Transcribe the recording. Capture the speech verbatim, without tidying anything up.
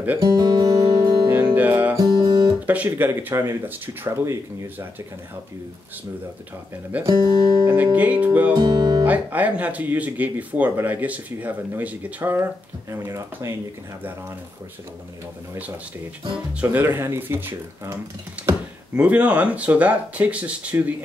A bit. And uh, especially if you've got a guitar maybe that's too trebly, you can use that to kind of help you smooth out the top end a bit. And the gate, well, I, I haven't had to use a gate before, but I guess if you have a noisy guitar and when you're not playing, you can have that on, and of course it'll eliminate all the noise off stage. So another handy feature. Um, moving on, so that takes us to the